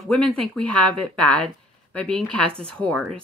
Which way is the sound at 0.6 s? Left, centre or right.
Right.